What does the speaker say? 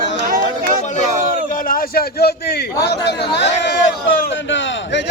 బడుగు బలహీన వర్గాల ఆశా జ్యోతి.